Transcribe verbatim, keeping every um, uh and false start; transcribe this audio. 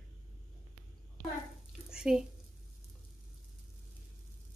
Sí.